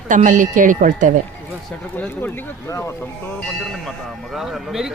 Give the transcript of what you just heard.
ತಮ್ಮಲ್ಲಿ ಕೇಳಿಕೊಳ್ತೇವೆ. ಸಂತೋಷ ಬಂದಿರ ನಿಮ್ಮ ಮಗ.